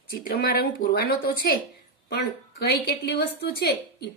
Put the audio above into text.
ચિત્રમાં રંગ પૂરવાનો તો છે, પણ કઈ કેટલી વસ્તુ છે એ.